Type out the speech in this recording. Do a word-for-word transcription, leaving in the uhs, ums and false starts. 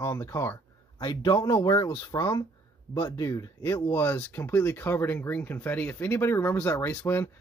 On the car. I don't know where it was from, but dude, it was completely covered in green confetti. If anybody remembers that race win,